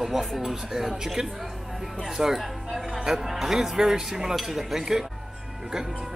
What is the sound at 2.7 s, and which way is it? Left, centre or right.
Speech, centre.